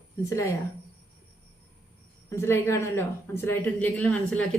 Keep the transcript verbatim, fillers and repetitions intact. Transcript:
മനസ്സിലായാ? മനസ്സിലായി കാണുമല്ലോ. മനസ്സിലായിട്ടുണ്ടെങ്കിലും മനസ്സിലാക്കി.